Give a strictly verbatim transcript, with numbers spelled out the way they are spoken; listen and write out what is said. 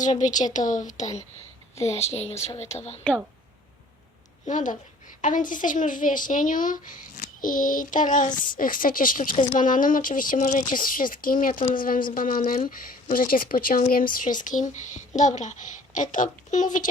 Zrobicie to w ten wyjaśnieniu, zrobię to wam. Go. No dobra. A więc jesteśmy już w wyjaśnieniu i teraz chcecie sztuczkę z bananem. Oczywiście możecie z wszystkim, ja to nazwałem z bananem. Możecie z pociągiem, z wszystkim. Dobra, e, to mówicie.